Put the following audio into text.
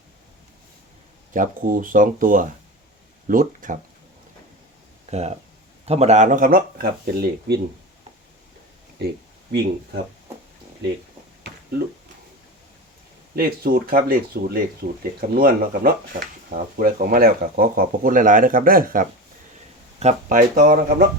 จับคู่สองตัว หลุดครับ ครับธรรมดาเนาะครับเนาะครับเป็นเลขวิ่ง เลขวิ่งครับ เลข ลุ เลขสูตรครับเลขสูตรเลขสูตรเลขคำนวณเนาะครับเนาะครับหาผู้ใดของมาแล้วก็ขอขอบพระคุณหลายๆนะครับเด้อครับ ครับไปต่อนะครับเนาะ